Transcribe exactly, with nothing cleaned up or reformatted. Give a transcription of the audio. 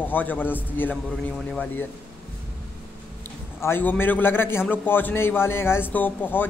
बहुत ज़बरदस्त ये लैम्बोर्गिनी होने वाली है। आई वो मेरे को लग रहा है कि हम लोग पहुंचने ही वाले हैं गाइस, तो पहुंच।